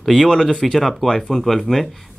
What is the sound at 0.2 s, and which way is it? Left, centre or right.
Speech, left.